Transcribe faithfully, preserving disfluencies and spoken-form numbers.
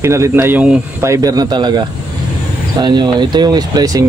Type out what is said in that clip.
Pinalit na yung fiber na talaga. Ano, ito yung splicing.